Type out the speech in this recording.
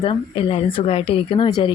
എല്ലാവരും സുഖമായിട്ടിരിക്കുന്നു വിചാരിക്കുന്നു.